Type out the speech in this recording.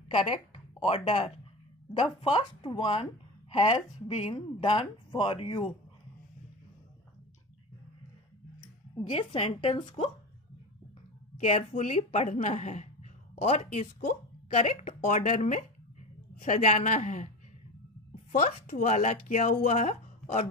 correct order. The first one has been done for you. ये sentence को carefully पढ़ना है और इसको करेक्ट ऑर्डर में सजाना है। फर्स्ट वाला किया हुआ है और